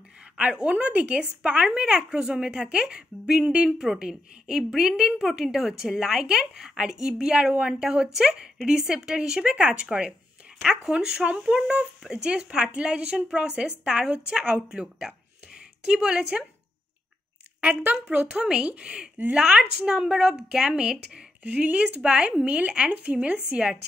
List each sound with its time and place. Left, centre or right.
0.4 s speech: right
3.7 s a woman's voice: centre
17.6 s speech: right
21.4 s speech: right
21.8 s speech: centre